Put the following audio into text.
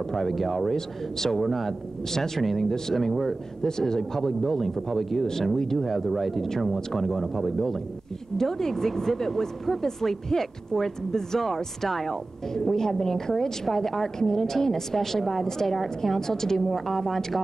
Private galleries, so we're not censoring anything. This is a public building for public use, and we do have the right to determine what's going to go in a public building. Dodig's exhibit was purposely picked for its bizarre style. We have been encouraged by the art community and especially by the State Arts Council to do more avant-garde.